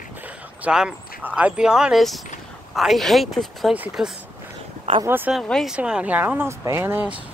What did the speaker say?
Cause I be honest, I hate this place because I wasn't raised around here. I don't know Spanish.